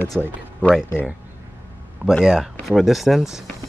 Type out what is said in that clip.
It's like right there. But yeah, from a distance,